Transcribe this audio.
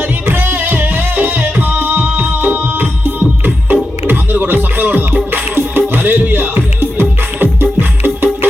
ప్రేమ. అందరూ కూడా చప్పట్లు కొడదాం. హల్లెలూయా.